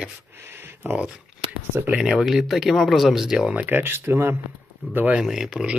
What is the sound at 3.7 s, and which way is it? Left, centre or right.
Speech, right.